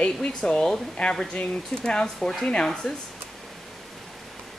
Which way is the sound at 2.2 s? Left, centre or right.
Centre.